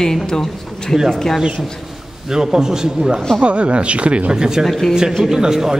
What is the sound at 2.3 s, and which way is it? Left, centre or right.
Speech, centre.